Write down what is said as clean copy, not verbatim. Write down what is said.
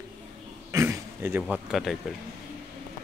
এই যে ভদকা টাইপের।